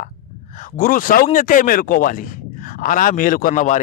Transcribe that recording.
గురు సంజ్ఞతే మేలుకోవాలి. అలా మేలుకొన్న వారే.